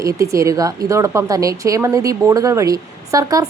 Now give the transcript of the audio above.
എത്തിച്ചേരുക. ഇതോടൊപ്പം തന്നെ ക്ഷേമനിധി ബോർഡുകൾ വഴി സർക്കാർ.